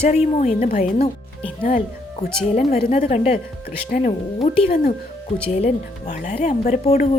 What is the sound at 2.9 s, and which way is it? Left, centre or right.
Speech, left.